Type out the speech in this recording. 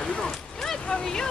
Good, how are you?